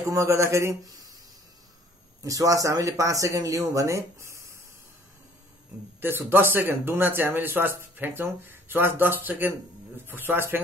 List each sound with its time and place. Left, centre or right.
0.0 s speech: right
2.2 s speech: right
5.9 s speech: right